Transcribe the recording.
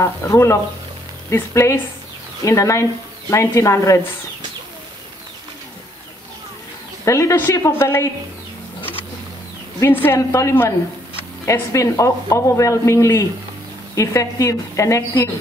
Rule of this place in the 1900s. The leadership of the late Vincent Toliman has been overwhelmingly effective and active.